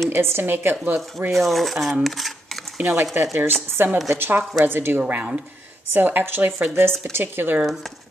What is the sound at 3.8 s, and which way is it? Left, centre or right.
Speech, right.